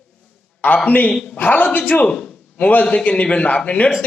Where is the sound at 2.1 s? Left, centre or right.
Centre.